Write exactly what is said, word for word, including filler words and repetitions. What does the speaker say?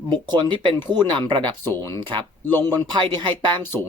บุคคลที่เป็นผู้นำระดับสูงครับลงบนไพ่ที่ให้แต้มสูง